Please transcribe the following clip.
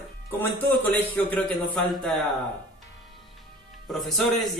Como en todo colegio, creo que no falta profesores.